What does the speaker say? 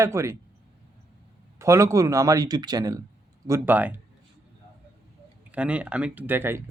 করে ফলো করুন আমার YouTube channel. Good bye. এখানে আমি একটু দেখাই।